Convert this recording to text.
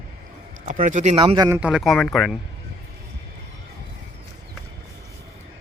আপনারা যদি নাম জানেন তাহলে কমেন্ট করেন।